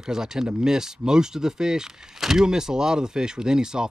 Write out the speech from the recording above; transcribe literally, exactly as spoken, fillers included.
Because I tend to miss most of the fish. You'll miss a lot of the fish with any soft.